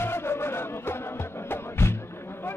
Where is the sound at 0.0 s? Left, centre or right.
Left.